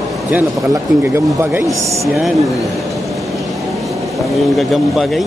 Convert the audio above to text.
Yan, napakalaking gagamba guys. Yan. Tama yung gagamba guys.